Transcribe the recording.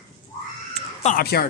大片。